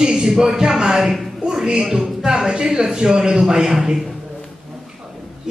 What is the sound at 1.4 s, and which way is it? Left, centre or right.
Speech, right.